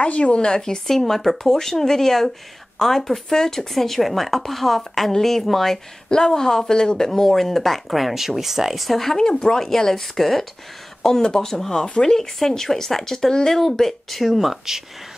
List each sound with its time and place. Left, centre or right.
0.0 s speech: left; by 5.8 s centre
6.0 s speech: centre
9.1 s speech: centre
14.2 s speech: centre